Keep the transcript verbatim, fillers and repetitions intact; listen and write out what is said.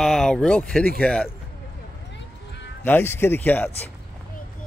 Wow, real kitty cat. Nice kitty cats.